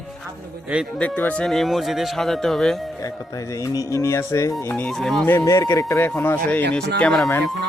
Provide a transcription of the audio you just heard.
এই দেখতে পাচ্ছেন, এই মসজিদে সাজাতে হবে। এক কথায় যে ইনি আছে, ইনি মেয়ের ক্যারেক্টার এখনো আছে, ইনি হচ্ছে ক্যামেরাম্যান।